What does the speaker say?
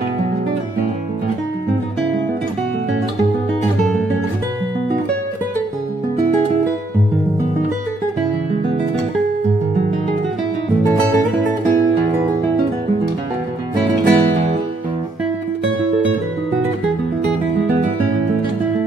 (no speech)